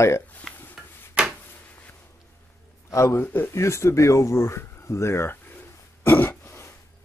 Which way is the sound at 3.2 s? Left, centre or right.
Left.